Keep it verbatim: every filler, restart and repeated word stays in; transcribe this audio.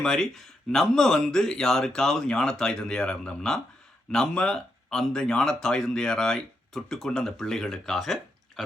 மாதிரி நம்ம வந்து யாருக்காவது ஞான தாய் தந்தையாராக இருந்தோம்னா, நம்ம அந்த ஞான தாய் தந்தையராய் தொட்டுக்கொண்ட அந்த பிள்ளைகளுக்காக.